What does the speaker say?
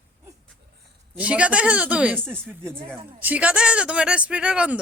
শিখাতে এসেছো তুমি? স্পিড দিয়েছে কেন? শিখাতে এসেছো তুমি? এটা স্পিডের গন্ধ।